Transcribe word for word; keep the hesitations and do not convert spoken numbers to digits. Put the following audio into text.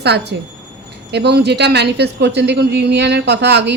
আছে এবং যেটা ম্যানিফেস্ট করছেন, দেখুন, রিউনিয়নের কথা আগেই।